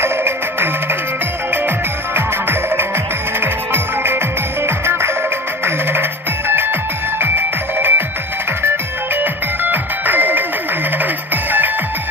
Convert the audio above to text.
(no speech)